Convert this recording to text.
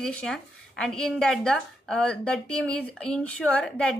And in that the team is ensure that.